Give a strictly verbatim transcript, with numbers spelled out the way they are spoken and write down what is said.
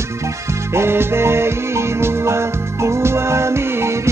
Ebe imua mua.